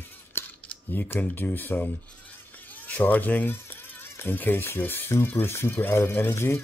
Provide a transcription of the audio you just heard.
You can do some charging in case you're super, super out of energy.